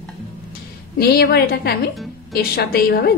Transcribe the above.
নিয়ে এবার এটাকে আমি এর সাথে এইভাবে